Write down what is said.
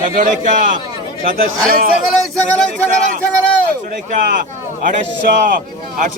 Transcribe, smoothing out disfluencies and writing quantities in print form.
17 টাকা, 2700, 800 টাকা, 2800।